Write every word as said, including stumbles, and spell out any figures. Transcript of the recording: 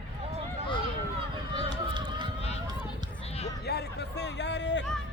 Ярик, проси, Ярик!